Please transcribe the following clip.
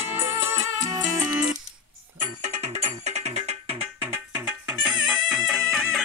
(no speech)